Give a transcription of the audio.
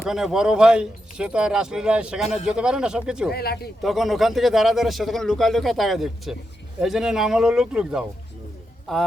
ওখানে বড় ভাই সে তো আর রাসলীলায় সেখানে যেতে পারে না সব কিছু, তখন ওখান থেকে দাঁড়া দাঁড়া সে তখন লুকায় লুকায় তাকা দেখছে, এই জন্য নাম হলো লুকলুকদহ।